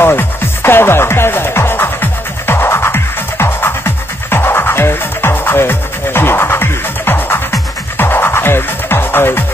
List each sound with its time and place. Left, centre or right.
0.0 s music: left